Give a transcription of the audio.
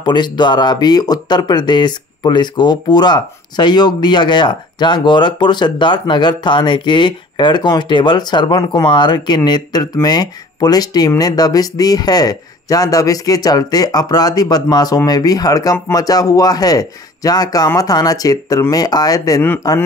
Police द्वारा भी Uttar Pradesh police को पूरा सहयोग दिया गया, जहां गोरखपुर सिद्धार्थनगर थाने के हेड कांस्टेबल श्रवण कुमार के नेतृत्व में पुलिस टीम ने दबिश दी है, जहां दबिश के चलते अपराधी बदमाशों में भी हड़कंप मचा हुआ है। जहां कामा थाना क्षेत्र में आए दिन अन्य।